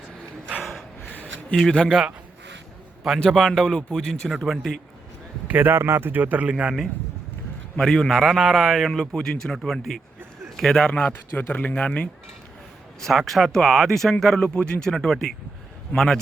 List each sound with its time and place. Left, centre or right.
0.6 s a sound: centre
1.0 s a sound: left
1.5 s speech: centre
3.2 s speech: centre
4.4 s speech: centre
5.5 s speech: right
5.7 s a man's voice: right; by 6.7 s centre
7.8 s speech: centre
11.3 s speech: left
11.8 s speech: centre
13.0 s speech: centre